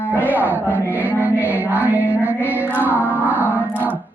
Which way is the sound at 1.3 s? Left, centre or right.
Right.